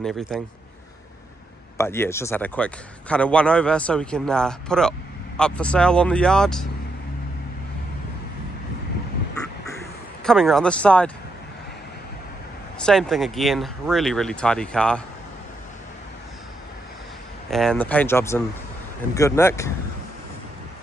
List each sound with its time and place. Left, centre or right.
0.0 s a man's voice: centre
1.8 s a man's voice: centre
10.2 s a man's voice: centre
12.7 s a man's voice: centre
17.5 s a man's voice: centre